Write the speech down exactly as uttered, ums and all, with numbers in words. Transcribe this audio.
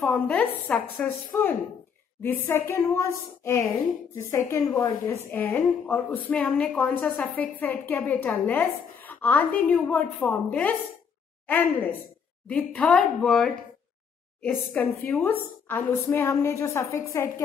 Formed is successful. The second was end. The second word is end और उसमें हमने कौन सा suffix add किया बेटा? Less. And the new word formed is endless. The third word is confused and उसमें हमने जो suffix add किया।